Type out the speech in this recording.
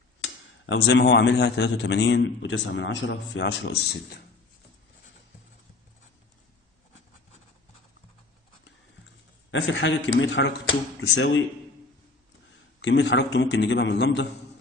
أو زي ما هو عاملها 83.9 في 10 أس 6. آخر حاجة كمية حركته تساوي، كمية حركته ممكن نجيبها من لامدا.